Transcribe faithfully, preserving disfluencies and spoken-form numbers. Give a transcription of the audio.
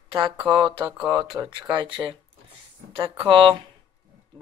Tako, tako, to czekajcie. Tako.